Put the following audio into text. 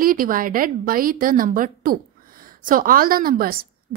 Divided by the number 2. So all the numbers.